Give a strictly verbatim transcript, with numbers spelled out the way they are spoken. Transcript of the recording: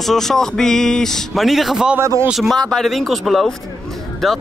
Zo zagbies. Maar in ieder geval, we hebben onze maat bij de winkels beloofd. Dat